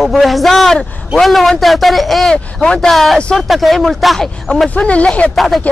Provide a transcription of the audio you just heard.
وبهزار ويقول له هو انت يا طارق إيه؟ هو انت صورتك إيه ملتحي؟ امال فين اللحية بتاعتك يا؟